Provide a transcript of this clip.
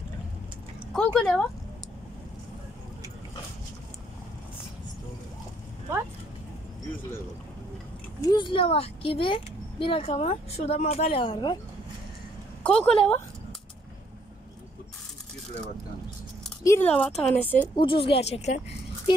Kolko leva? What? 100 leva. 100 leva gibi bir rakama. Şurada madalyalar var. Kolko leva? Bu kutusu 1 leva tanesi. 1 leva tanesi. Ucuz gerçekten.